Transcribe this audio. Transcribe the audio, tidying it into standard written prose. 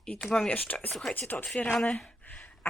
I tu mam jeszcze, słuchajcie, to otwierane. A.